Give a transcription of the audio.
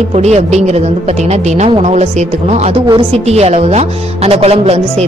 பொடி அப்படிங்கிறது வந்து பார்த்தீங்கன்னா தினம் உணவுல சேர்த்துக்கணும். அது ஒரு சிட்டிகை அளவு தான் அந்த குழம்புல வந்து.